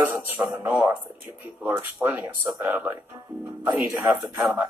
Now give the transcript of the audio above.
Peasants from the north that you people are exploiting us so badly. I need to have the Panama.